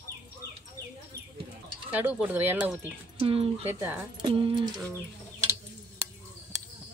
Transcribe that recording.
கடுகு போட்டுக்கிறேன் எண்ணெய் ஊற்றி. தெரியுதா? ம்.